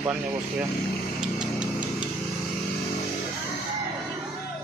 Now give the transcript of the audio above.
Bannya bosku ya.